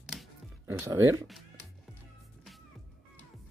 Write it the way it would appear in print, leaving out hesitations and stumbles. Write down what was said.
Vamos a ver.